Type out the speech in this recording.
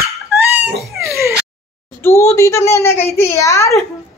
दूध ही तो लेने गई थी यार।